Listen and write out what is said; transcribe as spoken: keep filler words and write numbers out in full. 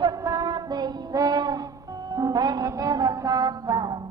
Took my baby, and he never come back.